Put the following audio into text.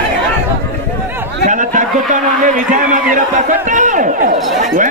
చాలా తగ్గుతాను ఉంది. విజయమ్మ వీరప్ప కొట్టు.